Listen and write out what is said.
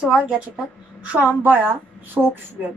Var gerçekten. Şu an bayağı soğuk üflüyor.